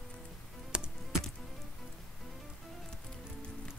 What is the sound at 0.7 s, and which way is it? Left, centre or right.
Music, centre.